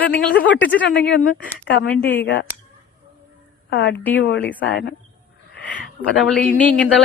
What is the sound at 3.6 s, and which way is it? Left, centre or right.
Speech, left.